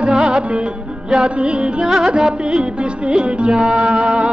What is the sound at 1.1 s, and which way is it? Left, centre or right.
Music, right.